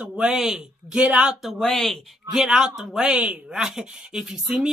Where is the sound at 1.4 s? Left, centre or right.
Centre.